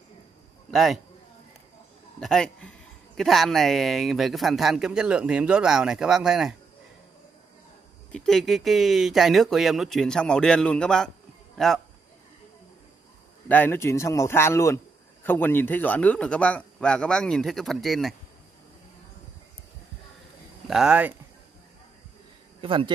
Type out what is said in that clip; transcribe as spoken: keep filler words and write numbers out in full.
Đây. Đây. Cái than này, về cái phần than kém chất lượng thì em rốt vào này, các bác thấy này. Cái, cái, cái, cái chai nước của em nó chuyển sang màu đen luôn các bác. Đó. Đây, nó chuyển sang màu than luôn, không còn nhìn thấy rõ nước nữa các bác. Và các bác nhìn thấy cái phần trên này. Đấy. Cái phần trên.